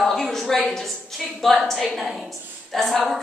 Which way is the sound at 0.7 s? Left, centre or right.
Centre.